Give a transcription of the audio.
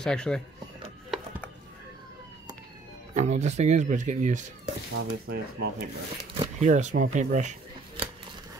Actually. I don't know what this thing is, but it's getting used. It's obviously a small paintbrush. You're a small paintbrush.